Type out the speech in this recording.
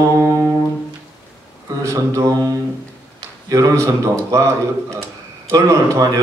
여론 선동과 언론을 통한.